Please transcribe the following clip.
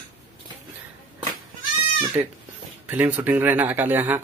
ᱢᱤᱫᱴᱤᱡ film shooting ᱨᱮ ᱦᱮᱱᱟᱜ ᱟᱠᱟᱫ ᱞᱮᱭᱟ ᱦᱟᱸᱜ᱾